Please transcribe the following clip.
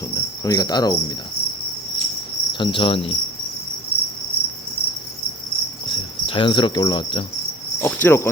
손을. 그럼 얘가 따라옵니다. 천천히 보세요. 자연스럽게 올라왔죠? 억지로.